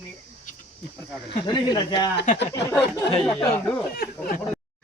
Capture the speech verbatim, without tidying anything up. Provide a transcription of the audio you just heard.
Donation Raja.